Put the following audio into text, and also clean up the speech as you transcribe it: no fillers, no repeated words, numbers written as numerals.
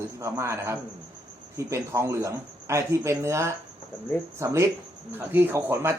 ที่พม่านะครับ ที่เป็นทองเหลืองไอ้ที่เป็นเนื้อ สำลิด สำริดที่เขาขนมา